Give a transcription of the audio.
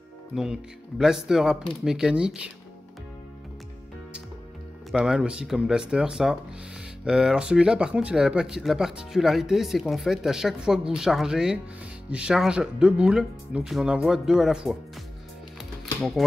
Donc, blaster à pompe mécanique. Pas mal aussi comme blaster, ça. Alors celui-là, par contre, il a la particularité, c'est qu'en fait, à chaque fois que vous chargez, il charge deux boules. Donc il en envoie deux à la fois. Donc on